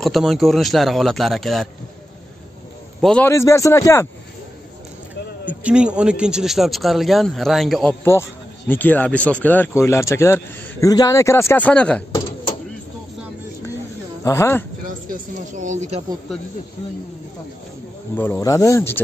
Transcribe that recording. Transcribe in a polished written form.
Tomon ko'rinishlari, holatlari akalar. Bozoringiz bersin akam. 2012-yil ishlab chiqarilgan, rangi oppoq, nikel облицовка lar, ko'ringlarchi akalar. Yurgani kraskasi qanaqa? 195 ming yurgan. Aha. Kraskasi mana shu oldi kapotda deydi. Bo'laveradi.